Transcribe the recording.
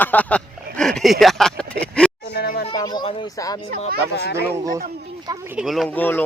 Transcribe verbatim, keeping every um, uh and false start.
Yate. Ito na naman kamo kami sa aming mga Tapos gulong-gulong. Gulong-gulong.